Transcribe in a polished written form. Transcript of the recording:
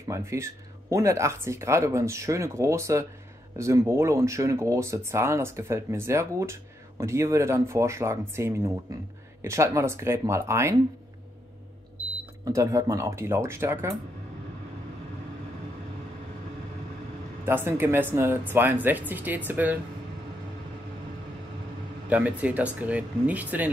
Mein Fisch. 180 Grad, übrigens schöne große Symbole und schöne große Zahlen, das gefällt mir sehr gut. Und hier würde dann vorschlagen 10 Minuten. Jetzt schalten wir das Gerät mal ein und dann hört man auch die Lautstärke. Das sind gemessene 62 Dezibel. Damit zählt das Gerät nicht zu den